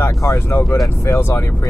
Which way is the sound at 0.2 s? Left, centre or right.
Left.